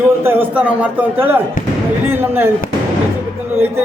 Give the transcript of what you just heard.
ಸಿಗುವಂಥ ವ್ಯವಸ್ಥೆ ನಾವು ಮಾಡ್ತೇವೆ ಅಂತೇಳಿ ಇಡೀ ನಮ್ಮ ರೈತರಿಗೆ.